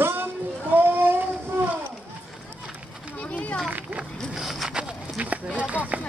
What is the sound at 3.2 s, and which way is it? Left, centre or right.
Children playing, left.